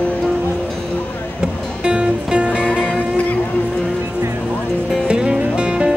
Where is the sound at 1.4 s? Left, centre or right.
Centre.